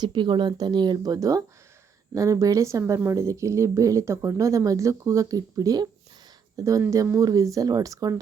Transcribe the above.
ರೆಸಿಪಿಗಳು ಅಂತಲೇ ಹೇಳ್ಬೋದು. ನಾನು ಬೇಳೆ ಸಾಂಬಾರು ಮಾಡೋದಕ್ಕೆ ಇಲ್ಲಿ ಬೇಳೆ ತಗೊಂಡು ಅದು ಮೊದಲು ಕೂಗಕ್ಕೆ ಇಟ್ಬಿಡಿ. ಅದೊಂದು 3 ವಿಸಲ್ ಹೊಡ್ಸ್ಕೊಂಡ್ರೆ.